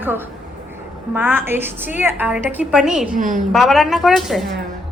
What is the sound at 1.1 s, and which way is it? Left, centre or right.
A woman's voice, centre.